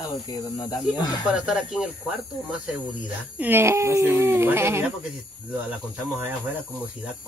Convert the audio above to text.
Porque nos da miedo. Para estar aquí en el cuarto, más seguridad. Más seguridad. Más seguridad porque si la contamos allá afuera, como si da.